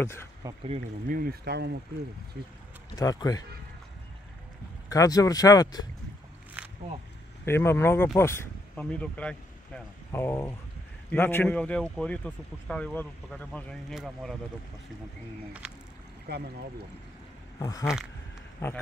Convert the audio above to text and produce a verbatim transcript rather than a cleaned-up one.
Pa prirodu. Mi uništavamo prirodu. Svi. Tako je. Kad završavate? O. Ima mnogo posla. Pa mi do kraja. Ne. O, znači... Imamo i ovde u korito su puštali vodu, pa ga ne može i njega mora da dokosimo. Tu imamo kamena oblogu. Aha. A.